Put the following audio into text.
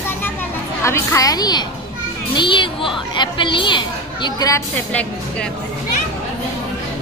अभी खाया नहीं है? नहीं, ये वो एप्पल नहीं है, ये ग्रेप्स है, ब्लैक ग्रेप्स।